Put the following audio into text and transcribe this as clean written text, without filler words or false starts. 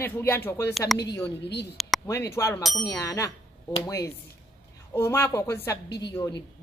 Tuwulira nti okozesa 2,400,000 omwezi, omwaka okozesa biliyoni.